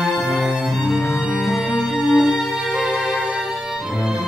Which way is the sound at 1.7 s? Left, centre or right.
Centre.